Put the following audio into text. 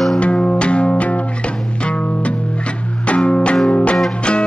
(no speech)